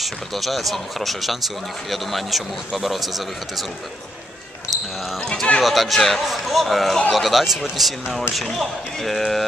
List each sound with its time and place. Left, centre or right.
0.0 s speech: centre
5.3 s speech: centre
5.6 s speech: centre